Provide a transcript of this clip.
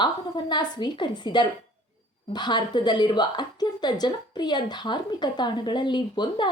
ಆಹ್ವಾನವನ್ನ ಸ್ವೀಕರಿಸಿದರು. ಭಾರತದಲ್ಲಿರುವ ಅತ್ಯಂತ ಜನಪ್ರಿಯ ಧಾರ್ಮಿಕ ತಾಣಗಳಲ್ಲಿ ಒಂದಾದ.